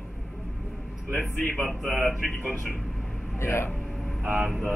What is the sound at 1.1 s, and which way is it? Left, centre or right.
Speech, left.